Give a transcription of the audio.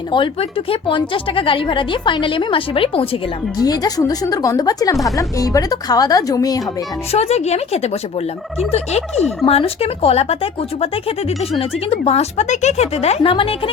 অল্প একটু খেয়ে 50 টাকা গাড়ি ভাড়া দিয়ে ফাইনালি আমি মাসির বাড়ি পৌঁছে গেলাম। গিয়ে যা সুন্দর সুন্দর গন্ধ পাচ্ছিলাম, ভাবলাম এইবারে তো খাওয়া দাওয়া জমিয়ে হবে এখানে। সোজা গিয়ে আমি খেতে বসে পড়লাম। কিন্তু এ কি, মানুষকে আমি কলা পাতায় কচু পাতায় খেতে দিতে শুনেছি, কিন্তু বাঁশ পাতায় কে খেতে দেয়? না মানে এখানে।